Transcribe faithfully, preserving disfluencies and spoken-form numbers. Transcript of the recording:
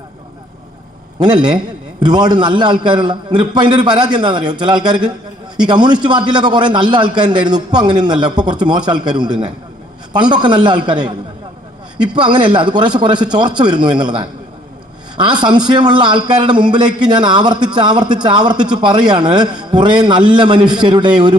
അങ്ങനല്ലേ? ഒരുപാട് നല്ല ആൾക്കാരുള്ള. എന്നിട്ട് ഇപ്പം അതിന്റെ ഒരു പരാതി എന്താണെന്നറിയോ? ചില ആൾക്കാർക്ക് ഈ കമ്മ്യൂണിസ്റ്റ് പാർട്ടിയിലൊക്കെ കുറേ നല്ല ആൾക്കാരുണ്ടായിരുന്നു, ഇപ്പം അങ്ങനെയൊന്നുമല്ല, ഇപ്പൊ കുറച്ച് മോശം ആൾക്കാരുണ്ട്. ഞാൻ പണ്ടൊക്കെ നല്ല ആൾക്കാരായിരുന്നു, ഇപ്പൊ അങ്ങനെയല്ല, അത് കുറേശ്ശെ കുറേശ്ശെ ചോർച്ച വരുന്നു എന്നുള്ളതാണ്. ആ സംശയമുള്ള ആൾക്കാരുടെ മുമ്പിലേക്ക് ഞാൻ ആവർത്തിച്ച് ആവർത്തിച്ച് ആവർത്തിച്ച് പറയാണ്, കുറെ നല്ല മനുഷ്യരുടെ ഒരു